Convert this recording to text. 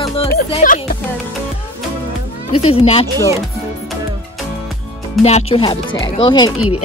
A little second, This is natural. Natural habitat. Go ahead and eat it.